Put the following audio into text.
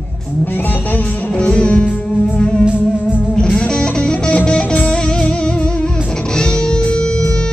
(no speech)